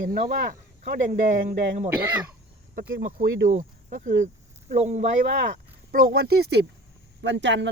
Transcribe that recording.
เห็นเนาะว่าเขาแดงแดงแดงหมดแล้วค่ะป้ากิ๊กมาคุยดูก็คือลงไว้ว่าปลูกวันที่10วันจันทร์